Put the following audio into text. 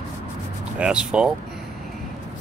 Asphalt.